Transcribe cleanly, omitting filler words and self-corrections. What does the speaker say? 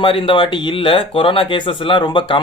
மாதிரி இந்த வாட்டி இல்ல. கொரோனா கேசஸ் எல்லாம் ரொம்ப